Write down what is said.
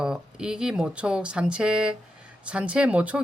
이기 모촉 산채 모촉.